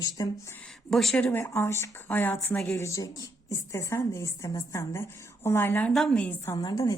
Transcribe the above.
Başarı ve aşk hayatına gelecek. İstesen de istemesen de olaylardan ve insanlardan.